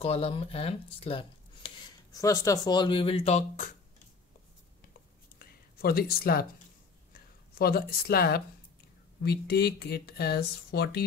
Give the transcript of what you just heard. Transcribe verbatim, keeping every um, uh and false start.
Column and slab. First of all, we will talk for the slab. For the slab, we take it as forty.